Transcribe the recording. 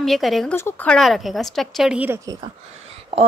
ये करेगा कि उसको खड़ा रखेगा, स्ट्रक्चर्ड ही रखेगा। और।